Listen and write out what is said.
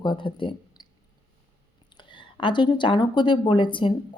কথাতে। আচার্য চাণক্যদেব বলেছেন,